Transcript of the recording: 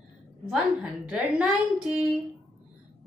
190.